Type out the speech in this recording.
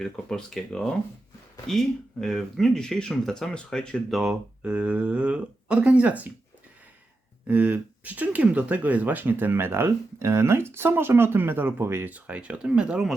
Wielkopolskiego i w dniu dzisiejszym wracamy, słuchajcie, do organizacji. Przyczynkiem do tego jest właśnie ten medal. No i co możemy o tym medalu powiedzieć, słuchajcie? O tym medalu